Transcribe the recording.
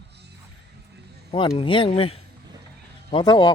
ฮ้อนแฮงไหม ของถ้าออ